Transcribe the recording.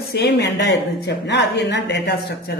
Same எண்டா இருந்துச்சு அப்படின்னா அது என்ன டேட்டா ஸ்ட்ரக்சர்.